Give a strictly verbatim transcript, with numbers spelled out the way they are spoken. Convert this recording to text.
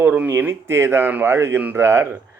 இனித்தேதான் வாழுகின்றார்.